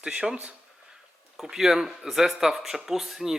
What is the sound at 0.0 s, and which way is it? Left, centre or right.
Speech, centre.